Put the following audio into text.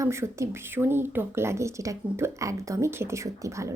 আম সত্যি ভীষণই টক লাগে, যেটা কিন্তু একদমই খেতে সত্যি ভালো।